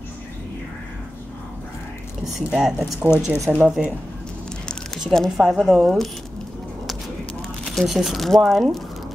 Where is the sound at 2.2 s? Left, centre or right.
Centre.